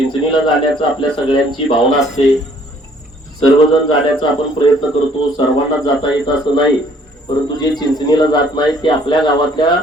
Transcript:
चिंचणीला जाण्याचा आपल्या सगळ्यांची भावना असते. सर्वजण जाण्याचा आपण प्रयत्न करतो. सर्वांना जाता येत असं नाही, परंतु जे चिंचणीला जात नाही ते आपल्या गावातल्या.